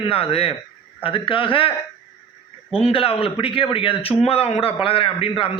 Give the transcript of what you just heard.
தான் அது. அதுக்காக உங்களை அவங்களுக்கு பிடிக்கவே பிடிக்காது, சும்மா தான் அவங்க கூட பழகுறேன் அப்படின்ற அந்த.